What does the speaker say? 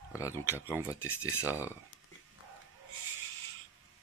Voilà, donc après on va tester ça.